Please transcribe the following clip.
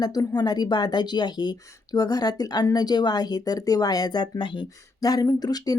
होणारी बाधा जी आहे किंवा घरातील अन्न जे आहे तर ते वाया जात नाही. धार्मिक दृष्टीने.